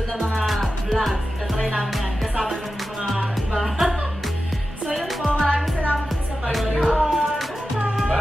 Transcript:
Na mga vlogs. Tatry namin yan kasama ng mga iba. So yun po, maraming salamat po sa panonood. Bye-bye!